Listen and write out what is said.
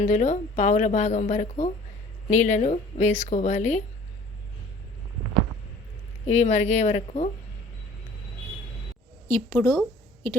అందులో పావుల భాగం వరకు నీళ్ళను వేసుకోవాలి. ఇవి మరిగే వరకు. ఇప్పుడు ఇటు.